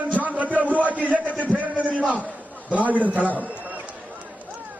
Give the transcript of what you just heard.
John ரத்தினம் உருவாக்கிய இயக்கத்தின் பெயர் என்ன தெரியுமா? திராவிடர் கழகம்.